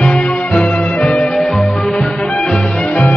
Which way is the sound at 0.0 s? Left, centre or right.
Centre.